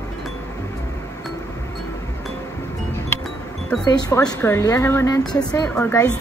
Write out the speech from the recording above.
तो face wash कर लिया है मैंने अच्छे से। और गाइज।